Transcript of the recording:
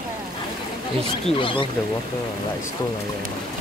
You skip above the water like stone like that.